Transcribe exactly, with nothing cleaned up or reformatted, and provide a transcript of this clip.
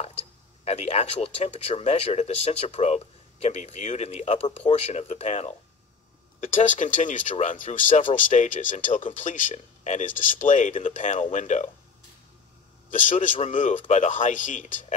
And the actual temperature measured at the sensor probe can be viewed in the upper portion of the panel. The test continues to run through several stages until completion and is displayed in the panel window. The soot is removed by the high heat.